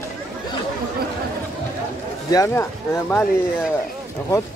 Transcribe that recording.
Jaami'a maali? Hot.